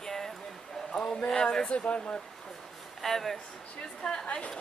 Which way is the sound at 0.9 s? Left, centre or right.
Left.